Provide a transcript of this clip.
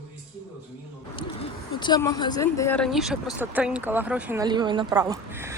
Оце магазин, де я раніше просто тринькала гроші наліво і направо.